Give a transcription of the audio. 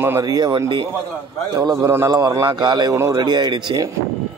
நிறைய வண்டி, எவ்வளோ பேர் வேணாலும் வரலாம். காலை உணவு ரெடி ஆகிடுச்சு.